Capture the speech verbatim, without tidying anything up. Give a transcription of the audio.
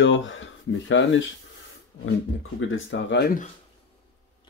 Mechanisch, und wir gucken das da rein.